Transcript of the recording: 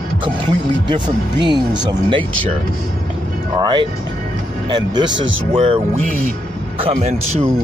Completely different beings of nature. All right? And this is where we come into.